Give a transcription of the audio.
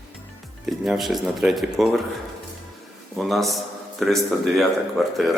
Піднявшись на третій поверх, у нас 309 квартира.